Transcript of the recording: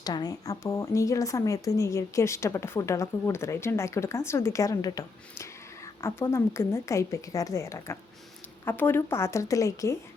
ഇഷ്ടമാണ്. അപ്പോൾ നെയ്യുള്ള സമയത്ത് നെയ്യ്ക്ക് ഇഷ്ടപ്പെട്ട ഫുഡുകളൊക്കെ കൂടുതലായിട്ട് ഉണ്ടാക്കി കൊടുക്കാൻ ശ്രദ്ധിക്കാറുണ്ട് കേട്ടോ. അപ്പോൾ നമുക്കിന്ന് കയ്പ്പയ്ക്ക കറി തയ്യാറാക്കാം. അപ്പോൾ ഒരു പാത്രത്തിലേക്ക്